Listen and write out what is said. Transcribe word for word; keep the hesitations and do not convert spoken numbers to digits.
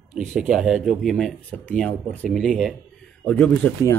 इससे क्या है, जो भी हमें शक्तियाँ ऊपर से मिली है और जो भी शक्तियाँ।